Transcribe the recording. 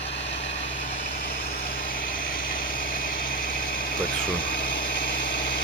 Так що.